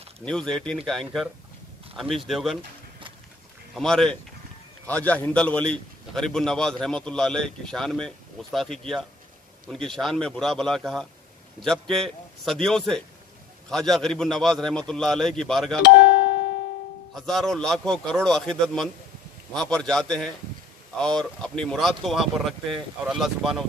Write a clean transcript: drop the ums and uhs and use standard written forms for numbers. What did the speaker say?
News 18 का anchor Amish Devgan हमारे ख्वाजा हिंदल वली गरीबुन नवाज़ रहमतुल्लाह अलैह की शान में गुस्ताखी किया, उनकी शान में बुरा भला कहा, जबकि सदियों से ख्वाजा गरीबुन नवाज़ रहमतुल्लाह अलैह की बारगाह में हज़ारों लाखों करोड़ों अक़ीदतमंद वहाँ पर जाते हैं और अपनी मुराद को वहाँ पर रखते हैं और अल्लाह सुब्हानहू।